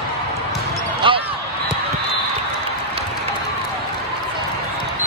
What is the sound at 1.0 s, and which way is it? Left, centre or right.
Basketball bounce, centre.